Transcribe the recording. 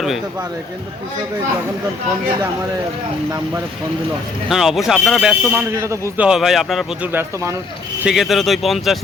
করতে পারে, কিন্তু কৃষক যখন তখন ফোন দিলে আমার নাম্বারে ফোন দিলে অসুবিধা। না না, অবশ্যই আপনারা ব্যস্ত মানুষ, এটা তো বুঝতে হবে ভাই, আপনারা প্রচুর ব্যস্ত মানুষ, সেক্ষেত্রে তো ওই 50।